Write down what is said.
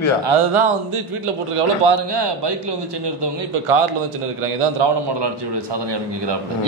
அதுதான் வந்து ட்வீட்ல போட்டிருக்காங்கள பாருங்க, பைக்ல வந்து செயின் எடுத்தவங்க இப்ப கார்ல வந்து செயின் இருக்கிறாங்க. இதான் திராவிட மாடல் ஆட்சியுடைய சாதனை அப்படிங்கிறாங்க.